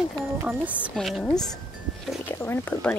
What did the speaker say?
Go on the swings. Here we go. We're gonna put Bunny.